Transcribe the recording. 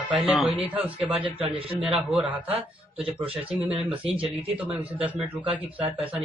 पहले कोई नहीं था। उसके बाद जब ट्रांजेक्शन मेरा हो रहा था तो जब प्रोसेसिंग में मेरी मशीन चली थी तो मैं उसे 10 मिनट रुका कि शायद पैसा।